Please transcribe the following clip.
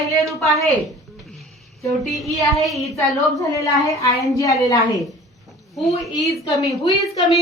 पहिले रूप आहे. शेवटी ई आहे, ईचा लोप झालेला आहे, ING आलेला आहे. Who is coming? Who is coming?